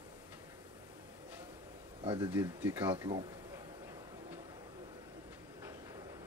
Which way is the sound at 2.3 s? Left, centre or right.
Centre.